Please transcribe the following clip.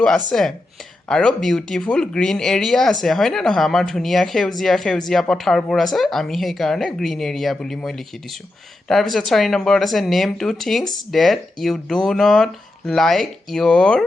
আছে আৰু beautiful green area আছে, হয়নে নহয়? আমাৰ ধুনীয়া সেউজীয়া সেউজীয়া পথাৰবোৰ আছে। আমি সেইকাৰণে গ্ৰীণ এৰিয়া বুলি মই লিখি দিছোঁ। তাৰপিছত 4 নম্বৰত আছে, name two things that you do not like your.